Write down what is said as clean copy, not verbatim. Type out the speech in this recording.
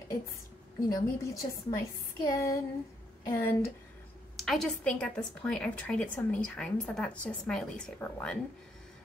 It's, you know, maybe it's just my skin, and I just think at this point I've tried it so many times that that's just my least favorite one.